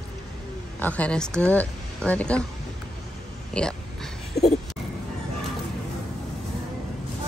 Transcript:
Okay, that's good. Let it go. Yep.